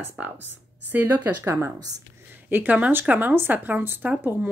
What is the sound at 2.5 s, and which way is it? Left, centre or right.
Speech, right.